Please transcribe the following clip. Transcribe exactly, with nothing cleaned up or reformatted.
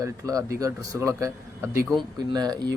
ആയിട്ടുള്ള അധിക ഡ്രസ്സുകളൊക്കെ അധികവും പിന്നെ ഈ.